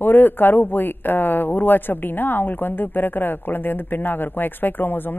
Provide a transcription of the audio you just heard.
ஒரு கரு போய் உருவாச்சு அப்படின்னா அவங்களுக்கு வந்து பிறக்கிற குழந்தை வந்து பெண்ணாக இருக்கும். XY chromosome.